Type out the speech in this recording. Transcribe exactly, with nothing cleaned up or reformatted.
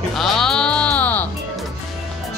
Oh.